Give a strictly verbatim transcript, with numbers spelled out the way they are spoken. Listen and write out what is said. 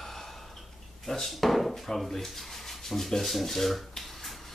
That's probably one of the best scents ever.